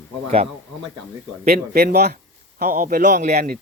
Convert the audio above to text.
เพราะว่า ครับ เขามาจำในสวน เป็นบ่เขาเอาไปล่องแลนนี่